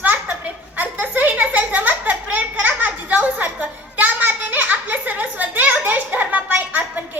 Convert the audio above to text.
स्वार्थ प्रेम. आणि तसंही नसेल जमत तर प्रेम करा माझी जाऊ सारखं. त्या मातेने आपले सर्वस्व देव, देश, धर्मापायी अर्पण केले.